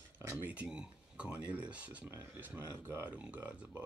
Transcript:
Meeting Cornelius, this man of God whom God's about.